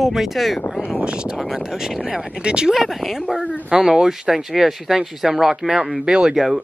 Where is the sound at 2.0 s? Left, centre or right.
Right.